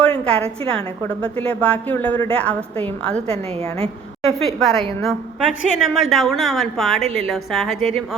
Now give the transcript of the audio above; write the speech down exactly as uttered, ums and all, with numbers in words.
എപ്പോഴും കരച്ചിലാണ്. കുടുംബത്തിലെ ബാക്കിയുള്ളവരുടെ അവസ്ഥയും അതുതന്നെയാണ്. ഷെഫി പറയുന്നു. പക്ഷേ നമ്മൾ ഡൗണാവാൻ പാടില്ലല്ലോ. സാഹചര്യം.